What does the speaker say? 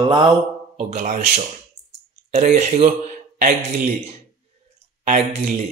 Allow, ogolaansho. Ereyga xigo, ugly, ugly.